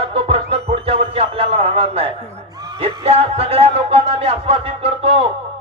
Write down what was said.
तो प्रश्न पुढच्या वर्षी आपल्याला राहणार नाही. इथल्या सगळ्या लोकांना मी आश्वासित करतो.